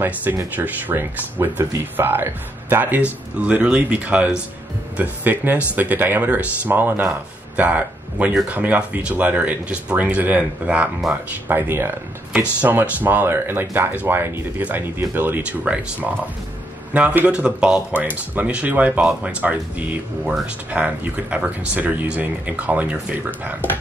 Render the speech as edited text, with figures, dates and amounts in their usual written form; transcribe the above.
My signature shrinks with the V5. That is literally because the thickness, like the diameter is small enough that when you're coming off of each letter, it just brings it in that much by the end. It's so much smaller, and like that is why I need it, because I need the ability to write small. Now, if we go to the ballpoints, let me show you why ballpoints are the worst pen you could ever consider using and calling your favorite pen.